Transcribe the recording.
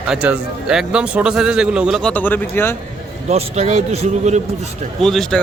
আচ্ছা, একদম ছোট সাইজের যেগুলো, ওগুলো কত করে বিক্রি হয়? 10 টাকা হইতে শুরু করে 25 টাকা। 25 টাকা।